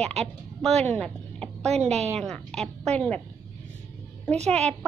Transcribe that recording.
แอปเปิลแบบแอปเปิลแดงอะแอปเปิลแบบ ไม่ใช่แอปเปิล